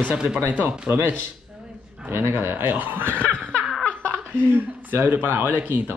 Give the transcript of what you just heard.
Você vai preparar então? Promete? Tá vendo, né, galera? Aí, ó. Você vai preparar? Olha aqui então.